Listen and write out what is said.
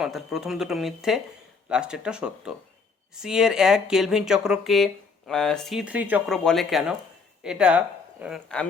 তাহলে প্রথম দুটো মিথ্যে, লাস্টেরটা সত্য। সি এর 1, কেলভিন চক্রকে C3 চক্র বলে কেন? এটা আমি